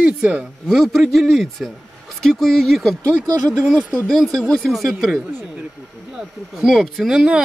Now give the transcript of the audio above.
Ви определіться. Скільки я їхав? Той каже 91, це 83. Хлопці, не надо.